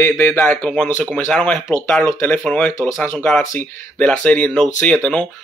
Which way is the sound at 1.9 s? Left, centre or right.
Left.